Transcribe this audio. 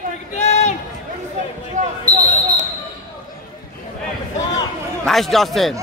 Nice, Justin.